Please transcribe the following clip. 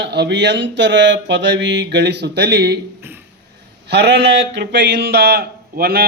ಅಭಿಯಂತರ ಪದವಿ ಗಳಿಸುತ್ತಲಿ ಹರನ ಕೃಪೆಯಿಂದ ವನ.